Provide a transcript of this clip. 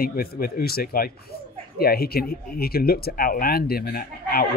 With Usyk, like, yeah, he can look to outland him and out.